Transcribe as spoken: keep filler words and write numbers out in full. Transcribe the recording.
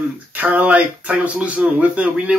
Kind of like taking some loosening with them. We knew.